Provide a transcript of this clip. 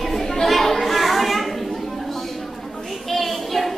Ahora quiero.